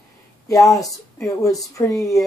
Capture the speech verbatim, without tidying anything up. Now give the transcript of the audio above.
Yes, it was pretty.